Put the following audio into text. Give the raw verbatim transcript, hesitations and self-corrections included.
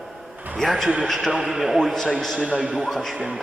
Ja Ciebie chrzczę w imię Ojca i Syna, i Ducha Świętego.